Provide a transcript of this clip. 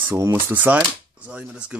So muss das sein. Sag ich mir das.